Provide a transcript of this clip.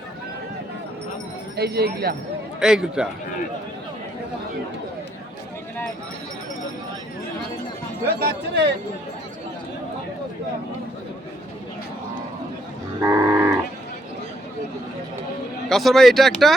এই যে এগুলা। এইটা। কাসর ভাই, এটা একটা।